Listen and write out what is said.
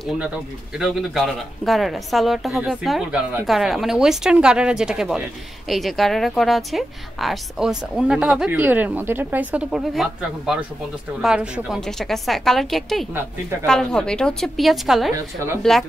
ওড়নাটাও, এটাও কিন্তু গারারা। গারারা, সালোয়ারটা হবে আপনার গারারা, মানে ওয়েস্টার্ন গারারা যেটাকে বলে। এই যে গারারা করা আছে। আর ওড়নাটা হবে পিওরের মধ্যে। এটার প্রাইস কত পড়বে ভাই? মাত্র এখন 1250 টাকা। 1250 টাকা। কালার কি একটাই? না, তিনটা কালার হবে। এটা হচ্ছে পেঁয়াজ কালার, ব্ল্যাক।